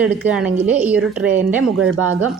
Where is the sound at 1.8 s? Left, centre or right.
Right.